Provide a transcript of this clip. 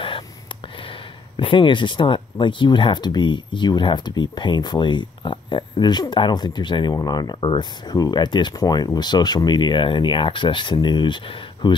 The thing is, it's not like you would have to be painfully. I don't think there's anyone on earth who, at this point, with social media and the access to news, who's